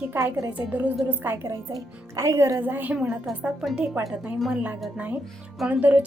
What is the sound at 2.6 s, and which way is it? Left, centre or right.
Speech, right.